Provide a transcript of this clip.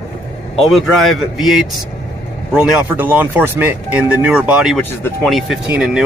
All-wheel drive V8s were only offered to law enforcement in the newer body, which is the 2015 and